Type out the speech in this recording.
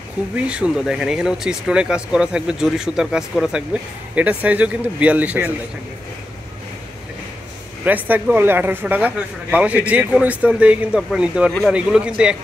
খুবই সুন্দর। দেখেন এখানে হচ্ছে স্টোনে কাজ করা থাকবে, জরি সুতার কাজ করা থাকবে। এটার সাইজও কিন্তু 42 আছে। দেখেন প্রাইস থাকবে অনলি 1800 টাকা। বাংলাদেশের যে কোনো স্থান থেকে কিন্তু আপনারা নিতে পারবেন। আর এগুলো কিন্তু এক